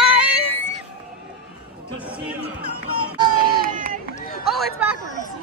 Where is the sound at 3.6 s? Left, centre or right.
Right.